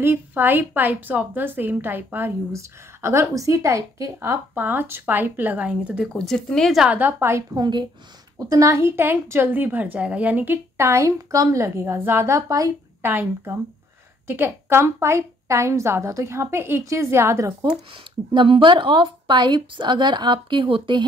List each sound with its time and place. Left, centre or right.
0.0 s a woman's voice: right
4.6 s a woman's voice: right
6.1 s speech: centre
7.0 s a woman's voice: right
7.5 s a woman's voice: right
8.4 s a woman's voice: right
10.9 s a woman's voice: right
13.0 s a woman's voice: right
18.3 s a woman's voice: right